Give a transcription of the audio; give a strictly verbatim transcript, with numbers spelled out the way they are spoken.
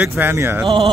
Big fan यार।